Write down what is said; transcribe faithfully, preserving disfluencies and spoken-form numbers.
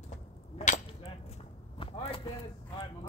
Yeah, exactly. All right, Dennis. All right, my